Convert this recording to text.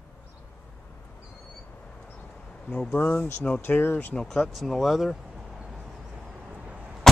No burns, no tears, no cuts in the leather.